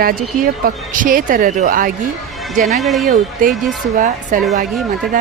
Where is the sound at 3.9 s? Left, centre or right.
Right.